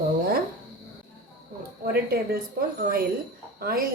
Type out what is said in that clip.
1 table spoon oil.